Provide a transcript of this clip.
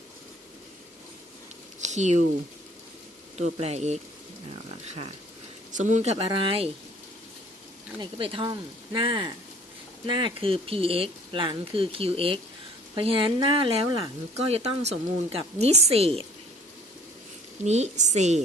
Q ตัวแปร x เอาละค่ะ สมมูลกับอะไร อะไรก็ไปท่องหน้า หน้าคือ px หลังคือ qx เพราะฉะนั้นหน้าแล้วหลังก็จะต้องสมมูลกับนิเสธ นิเสธ